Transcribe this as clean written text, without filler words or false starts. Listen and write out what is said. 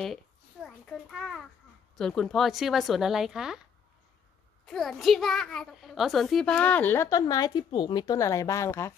สวนคุณพ่อค่ะ สวนคุณพ่อชื่อว่าสวนอะไรคะ สวนที่บ้าน อ๋อสวนที่บ้านแล้วต้นไม้ที่ปลูกมีต้นอะไรบ้างคะ?